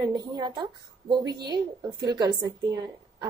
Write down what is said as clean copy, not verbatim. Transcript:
नहीं आता वो भी ये फिल कर सकती हैं।